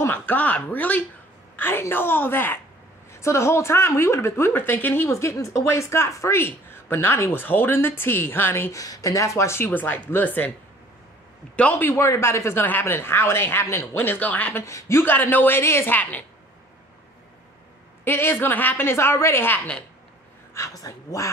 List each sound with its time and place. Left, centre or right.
0.0 s speech: left
3.1 s a woman's voice: left
4.5 s speech: left
8.7 s speech: left
9.7 s speech: left
11.5 s a man's voice: centre
11.9 s speech: left
14.6 s a woman's voice: left
16.0 s speech: centre
18.0 s speech: left
20.5 s speech: left